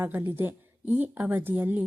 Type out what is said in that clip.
ಆಗಲಿದೆ. ಈ ಅವಧಿಯಲ್ಲಿ.